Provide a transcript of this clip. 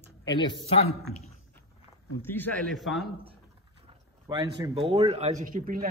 Elefanten. Und dieser Elefant war ein Symbol, als ich die Bilder